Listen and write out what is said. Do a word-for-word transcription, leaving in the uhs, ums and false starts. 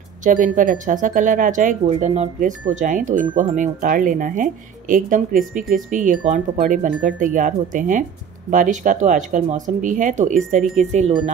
जब इन पर अच्छा सा कलर आ जाए, गोल्डन और क्रिस्प हो जाए, तो इनको हमें उतार लेना है। एकदम क्रिस्पी क्रिस्पी ये कॉर्न पकौड़े बनकर तैयार होते हैं। बारिश का तो आजकल मौसम भी है, तो इस तरीके से लोना।